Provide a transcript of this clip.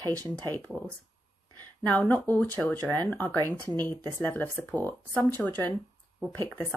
Tables. Now, not all children are going to need this level of support. Some children will pick this up.